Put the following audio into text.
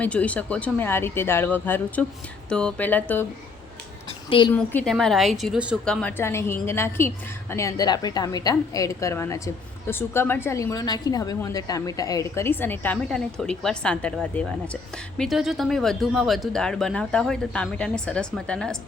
જોઈ શકો છો, મેં આ રીતે દાળ વઘારું છું. તો પહેલાં તો તેલ મૂકી તેમાં રાઈ, જીરું, સૂકા મરચાં અને હિંગ નાખી અને અંદર આપણે ટામેટાં એડ કરવાના છે. તો સૂકા મરચાં, લીમડો નાખીને હવે હું અંદર ટામેટાં એડ કરીશ અને ટામેટાને થોડીક વાર સાંતળવા દેવાના છે. મિત્રો, જો તમે વધુમાં વધુ દાળ બનાવતા હોય તો ટામેટાને સરસ મજાના.